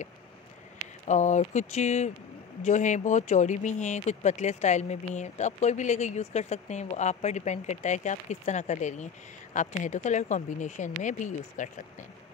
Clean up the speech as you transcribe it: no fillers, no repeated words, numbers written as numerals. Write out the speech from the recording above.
और कुछ जो हैं बहुत चौड़ी भी हैं, कुछ पतले स्टाइल में भी हैं। तो आप कोई भी लेकर यूज़ कर सकते हैं, वो आप पर डिपेंड करता है कि आप किस तरह का ले रही हैं। आप चाहें तो कलर कॉम्बिनेशन में भी यूज़ कर सकते हैं।